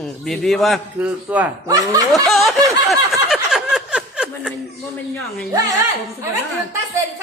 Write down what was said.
บีบดีวะ คือตัว มันย่องไง เฮ้ยเฮ้ยไอ้มันถือตาเส้น